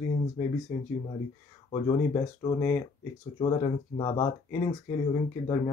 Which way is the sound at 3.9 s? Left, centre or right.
Centre.